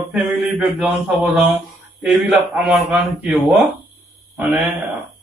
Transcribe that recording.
Family background চাব যাওঁ, এইবিলাক আমাৰ কাৰণে কি হ'ব মানে।